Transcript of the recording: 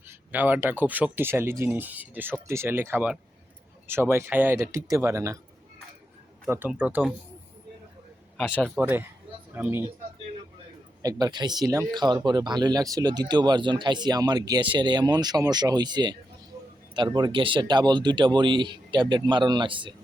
খাবারটা খুব শক্তিশালী জিনিস, এটা শক্তিশালী খাবার, সবাই খায়া এটা টিকতে পারে না। প্রথম প্রথম আসার পরে আমি একবার খাইছিলাম, খাওয়ার পরে ভালোই লাগছিল। দ্বিতীয়বার যখন খাইছি আমার গ্যাসের এমন সমস্যা হয়েছে, তারপর গ্যাসের ডাবল দুইটা বড়ি ট্যাবলেট মারণ লাগছে।